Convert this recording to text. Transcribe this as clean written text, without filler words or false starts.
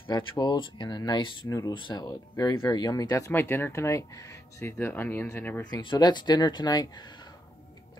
Vegetables and a nice noodle salad. Very, very yummy. That's my dinner tonight. See the onions and everything. So that's dinner tonight.